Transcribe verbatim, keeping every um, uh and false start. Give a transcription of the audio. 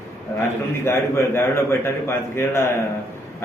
రాష్ట్రంని గాడి గాడిలో పెట్టాలి, పాతికేళ్ల.